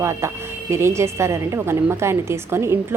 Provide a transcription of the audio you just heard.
తర్వాత మీరు ఏం చేస్తారంటే ఒక నిమ్మకాయని తీసుకొని ఇంట్లో.